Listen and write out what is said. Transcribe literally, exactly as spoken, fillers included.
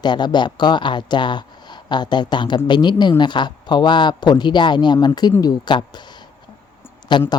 แต่ละแบบก็อาจจะ แตกต่างกันไปนิดนึงนะคะ เพราะว่าผลที่ได้เนี่ยมันขึ้นอยู่กับ ดังต่อ